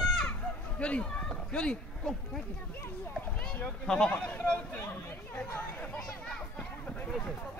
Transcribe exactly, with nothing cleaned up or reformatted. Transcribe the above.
Jordi, Jordi, kom, kijk eens. Ik zie ook een hele grote hier.